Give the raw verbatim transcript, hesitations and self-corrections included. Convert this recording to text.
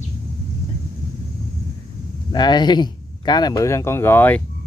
Đây, cá này bự hơn con rồi.